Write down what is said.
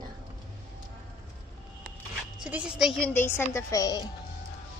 So this is the Hyundai Santa Fe.